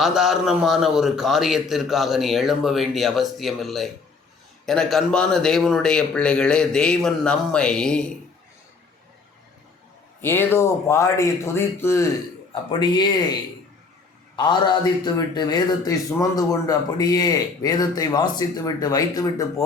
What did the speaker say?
சாதாரணமான ஒரு காரியத்திற்காக நீ எழும்ப வேண்டிய அவசியம் இல்லை. எனக்கு அன்பான தேவனுடைய பிள்ளைகளே, தேவன் நம்மை ஏதோ பாடி துதித்து அப்படியே ஆராதித்து விட்டு, வேதத்தை சுமந்து கொண்டு அப்படியே வேதத்தை வாசித்து விட்டு வைத்துவிட்டு.